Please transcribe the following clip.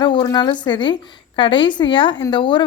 ஊர்னாலும் சரி, கடைசியாக இந்த ஊரை.